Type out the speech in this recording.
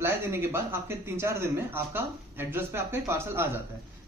Reply देने के बाद आपके 3-4 दिन में आपका एड्रेस पे आपका पार्सल आ जाता है।